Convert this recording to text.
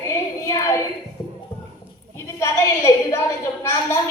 நீ யாரு? இது கதை இல்லை, இதுதான் நிஜம். நான் தான்.